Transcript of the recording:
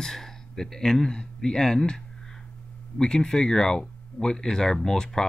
That in the end, we can figure out what is our most